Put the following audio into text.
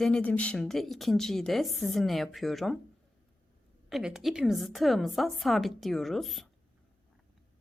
Denedim şimdi. İkinciyi de sizinle yapıyorum. Evet, ipimizi tığımıza sabitliyoruz.